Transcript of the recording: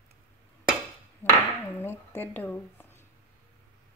Now I make the dough.